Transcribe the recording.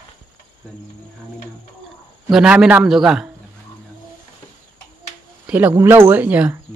Gần 20 năm. Gần 20 năm rồi cả. Thế là cũng lâu ấy nhỉ.